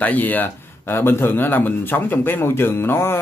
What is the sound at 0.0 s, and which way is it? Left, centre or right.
Speech, left.